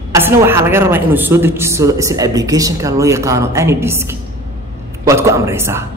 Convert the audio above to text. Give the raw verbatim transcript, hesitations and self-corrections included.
Asna waxaa laga rabaa inuu soo dejisado isla applicationka loo yaqaano AnyDesk. Waad ku amraysaa.